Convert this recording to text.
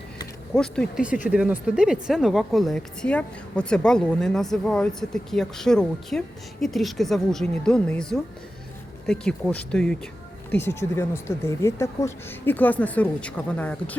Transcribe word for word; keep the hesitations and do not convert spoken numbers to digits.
Коштують тисячу дев'яносто дев'ять, це нова колекція. Оце балони називаються, такі як широкі і трішки завужені донизу. Такі коштують тисячу дев'яносто дев'ять також. І класна сорочка, вона як